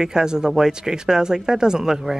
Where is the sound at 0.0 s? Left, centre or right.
Centre.